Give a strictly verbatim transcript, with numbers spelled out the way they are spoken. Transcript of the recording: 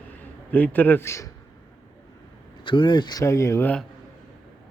No i teraz Turecka nie ma.